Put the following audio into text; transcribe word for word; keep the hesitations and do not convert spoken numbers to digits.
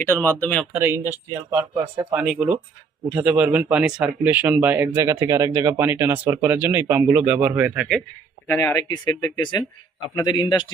এটার মাধ্যমে আপনারা ইন্ডাস্ট্রিয়াল পারপাসে পানিগুলো উঠাতে পারবেন। পানি সার্কুলেশন বা এক জায়গা থেকে আরেক জায়গা পানি ট্রান্সফার করার জন্য এই পাম্পগুলো ব্যবহার হয়ে থাকে। এখানে আরেকটি সেট দেখতেছেন আপনাদের ইন্ডাস্ট্রি।